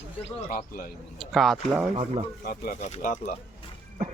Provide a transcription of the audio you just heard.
কাতলাই। কাতলা ওই। কাতলা কাতলা কাতলা।